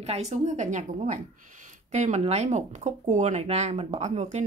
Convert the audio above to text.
Cây xuống cả nhà cùng các bạn. Cái mình lấy một khúc cua này ra, mình bỏ vô cái.